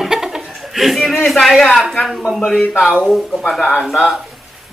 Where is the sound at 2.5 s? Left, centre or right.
Centre.